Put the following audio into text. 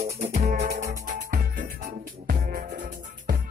(no speech)